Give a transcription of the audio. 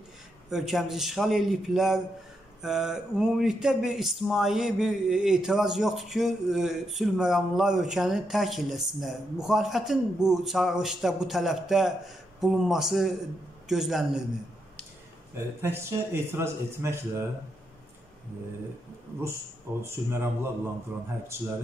Ölkəmizi işğal eləyiblər. Ümumilikdə bir ictimai bir etiraz yoxdur ki, sülh məramlılar ölkəni tərk eləsinlər. Müxalifətin bu çağırışda, bu tələbdə bulunması gözlənilirmi? Təkcə etiraz etməklə Rus o sülhməramlı adlandıran hərbçilərin